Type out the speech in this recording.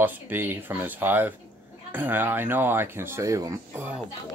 Lost bee from his hive. I know I can save him. Oh boy.